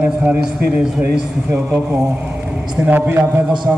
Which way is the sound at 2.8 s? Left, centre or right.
Right.